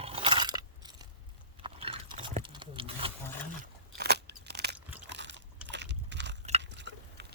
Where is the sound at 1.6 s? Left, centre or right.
Centre.